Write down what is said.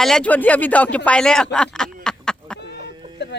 แล้วชวนเที่ยวพี่ทองจะไปแล้ว